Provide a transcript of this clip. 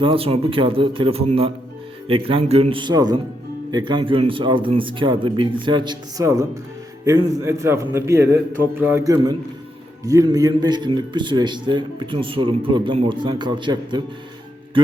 Daha sonra bu kağıdı telefonla ekran görüntüsü alın. Ekran görüntüsü aldığınız kağıdı bilgisayar çıktısı alın. Evinizin etrafında bir yere toprağa gömün. 20-25 günlük bir süreçte bütün sorun problem ortadan kalkacaktır.